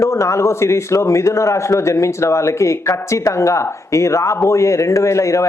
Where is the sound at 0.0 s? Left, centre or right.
Left.